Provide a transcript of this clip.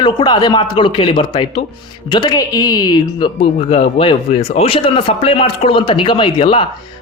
ಕೂಡ ಅದೇ ಮಾತುಗಳು ಕೇಳಿ ಬರ್ತಾ ಇತ್ತು. ಜೊತೆಗೆ ಈ ಔಷಧವನ್ನು ಸಪ್ಲೈ ಮಾಡಿಸ್ಕೊಳ್ಳುವಂಥ ನಿಗಮ ಇದೆಯಲ್ಲ,